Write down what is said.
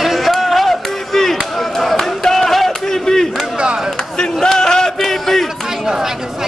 जिंदा है बीबी, जिंदा है बीबी, जिंदा है बीबी।